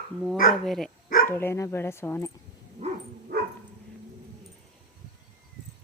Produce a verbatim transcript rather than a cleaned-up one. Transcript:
ಮೋಡ ಬೇರೆ, ತೊಳೆನ ಬೇಡ ಸೋನೆ.